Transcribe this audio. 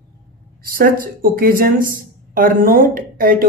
Such occasions are not at